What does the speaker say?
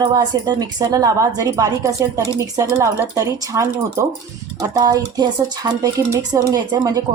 रवा असेल तर मिक्सरला लावा, जरी बारीक असेल तरी मिक्सरला लावलं तरी छान होतो. आता इथे असं छानपैकी मिक्स करून घ्यायचं आहे, म्हणजे.